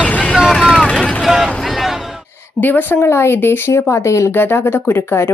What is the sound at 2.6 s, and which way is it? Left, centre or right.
Speech, left.